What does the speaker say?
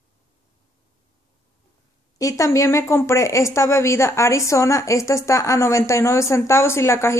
Y también me compré esta bebida Arizona. Esta está a 99 centavos y la cajita.